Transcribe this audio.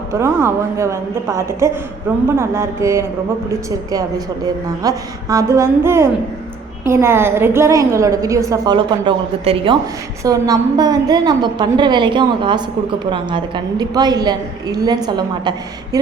அப்புறம் அவங்க வந்து பார்த்துட்டு ரொம்ப நல்லாயிருக்கு, எனக்கு ரொம்ப பிடிச்சிருக்கு அப்படின்னு சொல்லியிருந்தாங்க. அது வந்து என்னை ரெகுலராக எங்களோட வீடியோஸில் ஃபாலோ பண்ணுறவங்களுக்கு தெரியும். ஸோ நம்ம வந்து நம்ம பண்ணுற வேலைக்கு அவங்க காசு கொடுக்க போகிறாங்க, அது கண்டிப்பாக இல்லைன்னு சொல்ல மாட்டேன்.